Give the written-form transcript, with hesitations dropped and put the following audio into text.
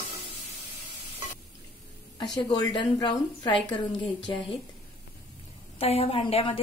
असे golden brown fry करून घ्यायचे आहेत. तर ह्या भांड्यामध्ये.